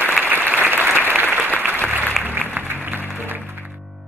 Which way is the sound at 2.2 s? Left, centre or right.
Right.